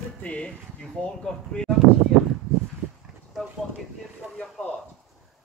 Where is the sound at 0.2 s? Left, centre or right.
Centre.